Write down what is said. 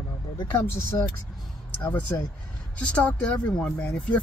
But when it comes to sex, I would say just talk to everyone, man. If you're